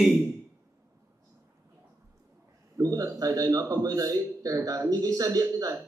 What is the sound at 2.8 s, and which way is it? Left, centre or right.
A man's voice, right.